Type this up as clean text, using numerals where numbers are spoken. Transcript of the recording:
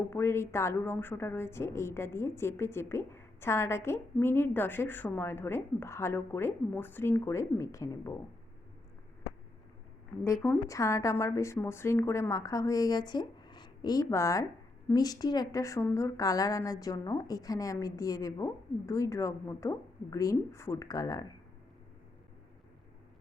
উপরের এই তালুর অংশটা রয়েছে এইটা দিয়ে চেপে চেপে ছানাটাকে মিনিট 10 সময় ধরে ভালো করে মসৃণ করে মেখে নেব। দেখুন, ছানাটা আমার বেশ মসৃণ করে মাখা হয়ে গেছে। এইবার মিষ্টির একটা সুন্দর কালার আনার জন্য এখানে আমি দিয়ে দেব 2 ড্রপ মতো green food colour.